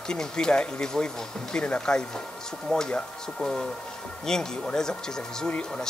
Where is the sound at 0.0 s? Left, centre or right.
Centre.